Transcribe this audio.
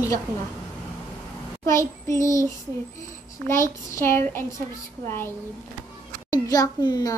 Joke na. Subscribe please. Like, share, and subscribe. Joke na.